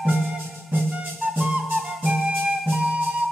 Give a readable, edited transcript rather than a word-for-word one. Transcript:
(no speech)